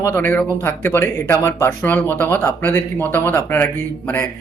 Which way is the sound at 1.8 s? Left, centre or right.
Left.